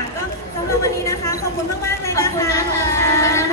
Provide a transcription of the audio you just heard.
ก็สำหรับวันนี้นะคะ ขอบคุณมากๆเลยนะคะ ขอบคุณนะคะ